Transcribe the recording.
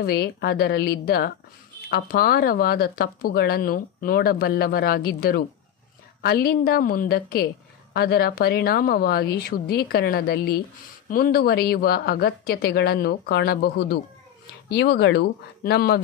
ಅದರಲ್ಲಿದ್ದ ಅಪಾರವಾದ ತಪ್ಪುಗಳನ್ನು ನೋಡಬಲ್ಲವರಾಗಿದ್ದರು. ಅಲ್ಲಿಂದ ಮುಂದಕ್ಕೆ ಅದರ ಪರಿಣಾಮವಾಗಿ ಶುದ್ಧೀಕರಣದಲ್ಲಿ ಮುಂದುವರಿಯುವ ಅಗತ್ಯತೆಗಳನ್ನು ಕಾಣಬಹುದು. ಇವುಗಳು ನಮ್ಮ.